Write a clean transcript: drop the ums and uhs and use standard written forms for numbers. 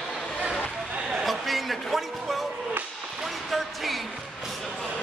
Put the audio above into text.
Of being the 2012-2013.